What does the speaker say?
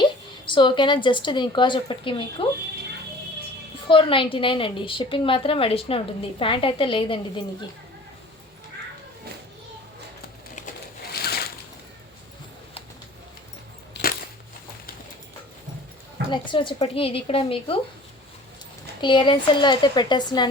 So ఓకేనా, just దీని cost వచ్చేప్పటికి మీకు 499 అండి. షిప్పింగ్ మాత్రం అడిషనల్ ఉంటుంది. ప్యాంట్ అయితే లేదండి దీనికి. నెక్స్ట్ వచ్చేప్పటికి ఇది కూడా మీకు క్లియరెన్స్లో అయితే పెట్టేస్తున్నాను.